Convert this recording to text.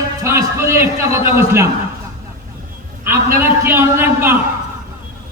ফাঁস করে একটা কথা বলছিলাম, আপনারা খেয়াল রাখবা।